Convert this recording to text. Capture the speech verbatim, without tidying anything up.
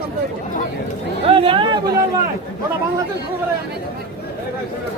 Bangladesh.